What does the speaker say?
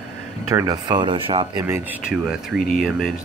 Turned a Photoshop image to a 3D image.